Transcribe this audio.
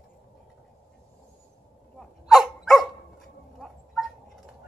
(no speech)